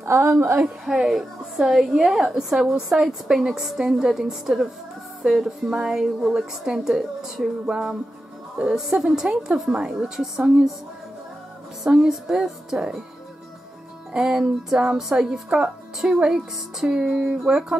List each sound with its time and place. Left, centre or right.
0.0 s a woman's voice: right
0.6 s a woman's voice: centre
11.8 s a woman's voice: centre
14.1 s a woman's voice: centre